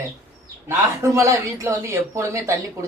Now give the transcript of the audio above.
நார்மலாக வீட்டில் வந்து எப்பொழுதுமே தண்ணி.